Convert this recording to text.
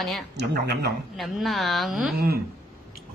เนี้ย หยำหยำหยำหยำ หนำหนัง อืม